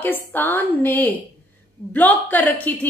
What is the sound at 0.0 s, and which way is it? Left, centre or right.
A woman's voice, left.